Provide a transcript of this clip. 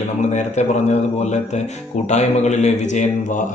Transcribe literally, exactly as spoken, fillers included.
നമ്മൾ നേരത്തെ പറഞ്ഞതുപോലത്തെ കൂട്ടായ്മകളിൽ വിജയൻ.